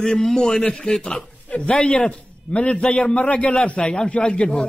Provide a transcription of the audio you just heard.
مو أنا اش كيطرا؟ زيرت ملي تزير مرة قال لها رساي غنمشيو عند القنفود.